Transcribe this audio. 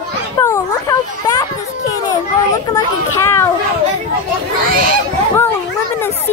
Bro, look how fat this kid is. Bro, looking like a cow. Bro, living in